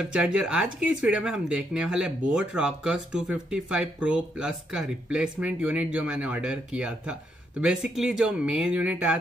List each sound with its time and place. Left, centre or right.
0.0 s speech: centre